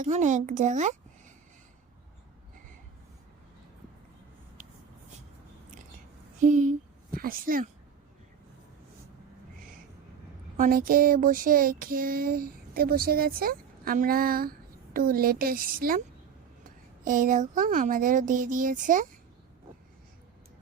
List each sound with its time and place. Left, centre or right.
0.0 s a woman's voice: right
6.4 s a child's voice: right
10.6 s a sound: right